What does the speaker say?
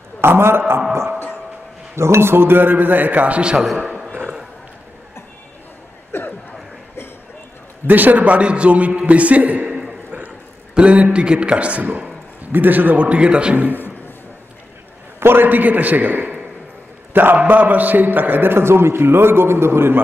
আমার আব্বা যখন সৌদি আরবে যায় 81 সালে, দেশের বাড়ির জমি বেচে প্লেনের টিকিট কাটছিল, বিদেশে যাবো, টিকিট আসেনি, পরে টিকিট এসে গেল। তা আব্বা আবার সেই টাকায় একটা জমি কিনলো ওই গোবিন্দপুরের।